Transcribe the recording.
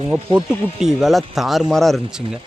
பொட்டுக்குட்டி விலை தாறுமாறாக இருந்துச்சுங்க.